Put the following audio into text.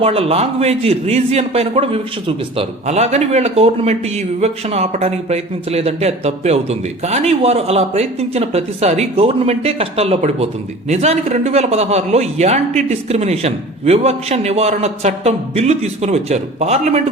వాళ్ళ language, region పైన కూడా వివక్ష చూపిస్తారు. అలాగని వీళ్ళ గవర్నమెంట్ ఈ వివక్షను ఆపడానికి ప్రయత్నించలేదంటే అది తప్పే అవుతుంది. కానీ వారు అలా ప్రయత్నించిన ప్రతిసారి గవర్నమెంటే కష్టాల్లో పడిపోతుంది. నిజానికి 2016లో యాంటీ డిస్క్రిమినేషన్ వివక్ష నివారణ చట్టం బిల్లు తీసుకుని వచ్చారు. పార్లమెంట్.